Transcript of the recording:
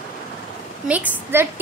Mix the